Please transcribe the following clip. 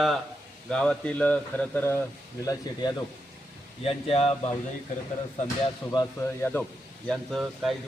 गावातील खरं तर विलास शेठ यादव यांच्या भावजाई खरं तर संध्या सुभाष यादव यांचं काही.